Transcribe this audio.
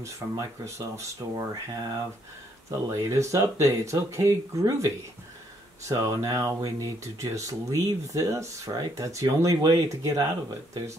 From Microsoft Store have the latest updates. Okay, groovy. So now we need to just leave this, right? That's the only way to get out of it. There's